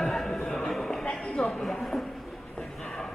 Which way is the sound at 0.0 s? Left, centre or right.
Centre.